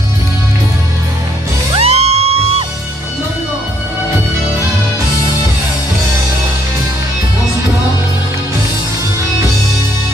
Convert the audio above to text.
감사합니다. 고맙습니다.